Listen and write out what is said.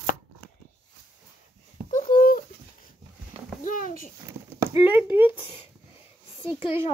Coucou. Donc, le but, c'est que